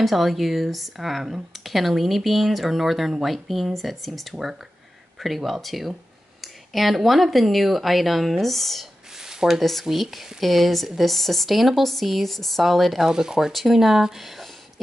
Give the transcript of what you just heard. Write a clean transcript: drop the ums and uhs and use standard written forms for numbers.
I'll use cannellini beans or northern white beans. That seems to work pretty well too. And one of the new items for this week is this Sustainable Seas Solid Albacore Tuna.